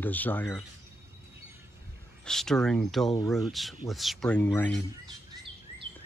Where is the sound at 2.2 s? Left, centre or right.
Centre.